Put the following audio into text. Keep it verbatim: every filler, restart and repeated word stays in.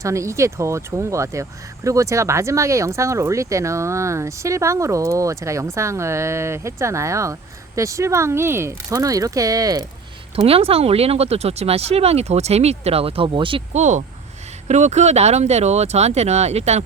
저는 이게 더 좋은 것 같아요. 그리고 제가 마지막에 영상을 올릴 때는 실방으로 제가 영상을 했잖아요. 근데 실방이 저는 이렇게 동영상 올리는 것도 좋지만 실방이 더 재미있더라고요. 더 멋있고, 그리고 그 나름대로 저한테는 일단.